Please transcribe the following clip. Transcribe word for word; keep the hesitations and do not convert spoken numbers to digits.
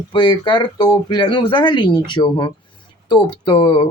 Картопля, ну, взагалі нічого. Тобто.